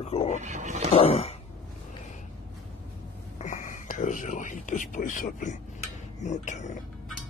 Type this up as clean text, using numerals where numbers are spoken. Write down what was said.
Going. Because it'll heat this place up in no time.